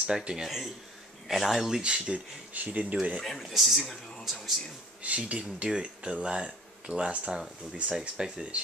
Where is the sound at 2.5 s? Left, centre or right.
Right.